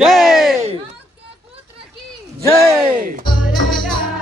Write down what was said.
जय जय।